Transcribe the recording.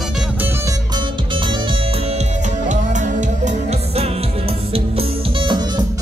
Para ir a tu casa, yo no sé.